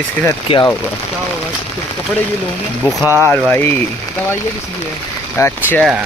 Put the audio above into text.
इसके साथ क्या होगा? क्या होगा? कपड़े गीले होंगे। बुखार भाई। दवाई है किस लिए? अच्छा।